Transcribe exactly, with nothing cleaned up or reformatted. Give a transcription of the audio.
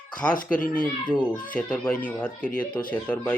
ખાસ કરીને જો ચૈતરભાઈની વાત કરીએ તો ચૈતરભાઈ.